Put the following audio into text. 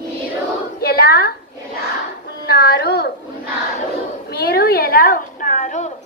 ఎలా ఉన్నారు? మీరు ఎలా ఉన్నారు?